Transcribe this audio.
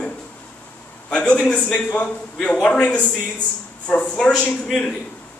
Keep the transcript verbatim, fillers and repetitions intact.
By building this mikveh, we are watering the seeds for a flourishing community.